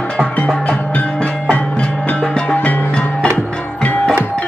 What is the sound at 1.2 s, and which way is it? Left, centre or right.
Music, centre.